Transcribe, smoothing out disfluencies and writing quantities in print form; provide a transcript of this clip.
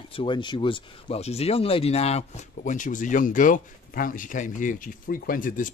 To when she was, well, she's a young lady now, but when she was a young girl, apparently she came here and she frequented this